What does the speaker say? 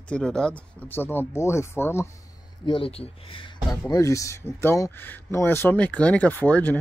Deteriorado, vai precisar de uma boa reforma. E olha aqui, como eu disse, então não é só mecânica Ford, né?